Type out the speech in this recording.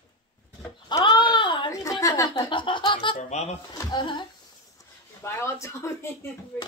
Ah, I remember. For Mama? Uh-huh. Buy all Tommy.